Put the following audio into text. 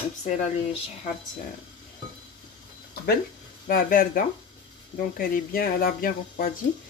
البصيله اللي شحرت قبل راه باردة، donc elle a bien refroidi.